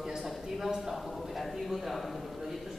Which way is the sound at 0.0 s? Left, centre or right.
Centre.